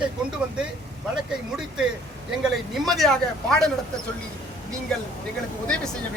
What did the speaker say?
கொண்டு வந்து வழக்கை முடித்து எங்களை நிம்மதியாக பாடம் நடத்த சொல்லி நீங்கள் எங்களுக்கு உதவி செய்ய.